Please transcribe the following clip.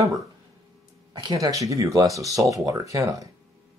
Remember, I can't actually give you a glass of salt water, can I?